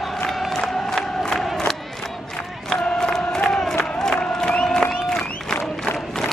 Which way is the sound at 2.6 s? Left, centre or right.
Centre.